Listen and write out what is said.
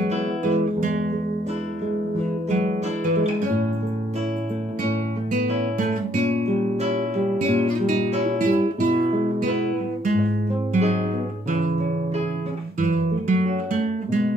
(no speech)